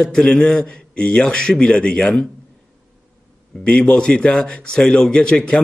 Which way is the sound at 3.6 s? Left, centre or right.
Centre.